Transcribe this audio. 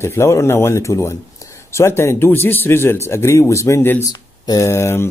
ال flower قلنا 1 ل 2 ل 1. سؤال تاني، do these results agree with Mendel's؟